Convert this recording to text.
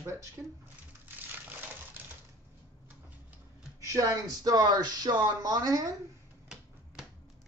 Ovechkin. Shining Star, Sean Monahan.